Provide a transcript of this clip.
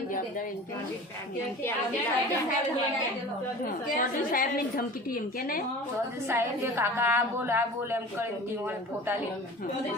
ચૌધરી સાહેબની ધમકીથી એમ કે ને? ચૌધરી સાહેબ કે કાકા આ બોલ, આ બોલ એમ કરીને તેઓને ફોટા લે.